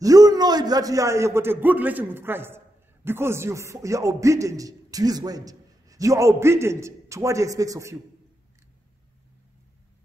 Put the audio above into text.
You know it that you have got a good relationship with Christ because you are obedient to his word. You are obedient to what he expects of you.